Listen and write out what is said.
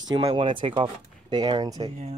You might want to take off the air intake. Yeah.